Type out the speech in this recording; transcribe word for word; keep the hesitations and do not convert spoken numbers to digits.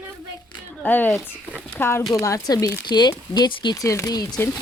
Evet, kargolar tabii ki geç getirdiği için.